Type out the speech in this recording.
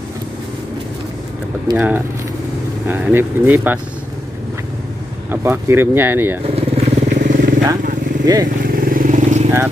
Dapatnya. Nah, ini pas apa kirimnya ini ya. Kang, nggih. Nah,